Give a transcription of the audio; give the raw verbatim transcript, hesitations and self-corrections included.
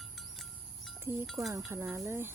ที่กว้างขนาดเลย